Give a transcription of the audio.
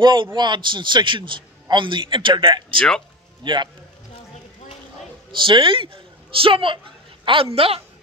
Worldwide sensations on the internet. Yep. Yep. Sounds like a plan to me. See? Someone, I'm not.